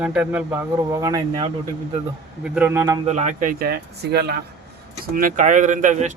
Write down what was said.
ಗಂಟೆ ಆದ್ಮೇಲೆ ಬಾಗೂರು ಹೋಗೋಣ. ಇನ್ಯಾವ ಡ್ಯೂಟಿಗೆ ಬಿದ್ದದ್ದು? ಬಿದ್ರೂ ನಮ್ಮದು ಲಾಕ್ ಐತೆ, ಸಿಗಲ್ಲ. ಸುಮ್ಮನೆ ಕಾಯೋದ್ರಿಂದ ವೇಸ್ಟ್.